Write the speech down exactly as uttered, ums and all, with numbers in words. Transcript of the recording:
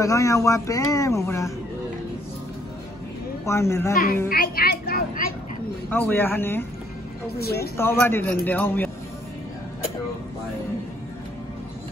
刚要挖白么不啦？挖没那个，啊我呀哈呢？到外的人的我。 I drove by.